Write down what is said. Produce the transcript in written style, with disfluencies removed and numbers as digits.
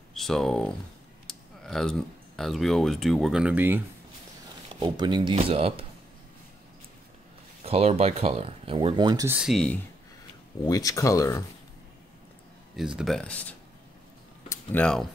So as we always do, we're going to be opening these up color by color, and we're going to see which color is the best. Now,